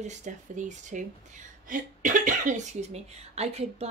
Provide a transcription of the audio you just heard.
Of stuff for these two. Excuse me. I could buy.